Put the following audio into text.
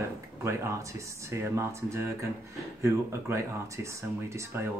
Great artists here, Martin Durgan, who are great artists, and we display all